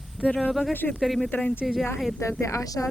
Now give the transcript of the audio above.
तर बघा, शेतकरी मित्रांचे जे आहेत तर ते आशा.